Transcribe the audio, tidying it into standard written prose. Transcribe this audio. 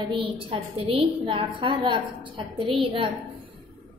छतरी राखा रख, छतरी रख।